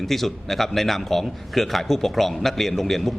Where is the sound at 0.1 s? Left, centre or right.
Centre.